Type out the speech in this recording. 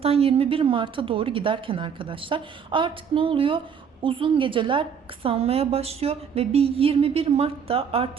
21 Mart'a doğru giderken arkadaşlar artık ne oluyor? Uzun geceler kısalmaya başlıyor ve bir 21 Mart'ta artık